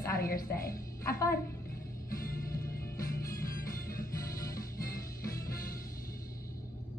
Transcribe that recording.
Out of your stay. Have fun!